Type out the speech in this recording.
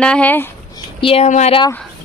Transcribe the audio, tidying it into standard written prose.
है ये हमारा।